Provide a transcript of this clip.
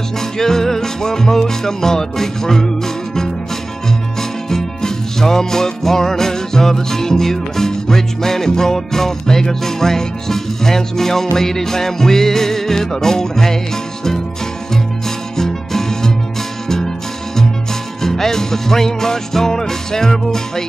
Passengers were most a motley crew. Some were foreigners, others he knew. Rich men in broadcloth, beggars in rags, handsome young ladies and withered old hags. As the train rushed on at a terrible pace,